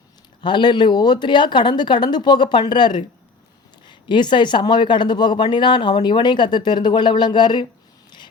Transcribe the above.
ஹல்லேலூயா. ஒவ்வொருத்தரையாக கடந்து கடந்து போக பண்ணுறாரு. ஈசாய் சம்மாவை கடந்து போக பண்ணினான். அவன் இவனையும் கர்த்தர் தெரிந்து கொள்ள விளங்காரு.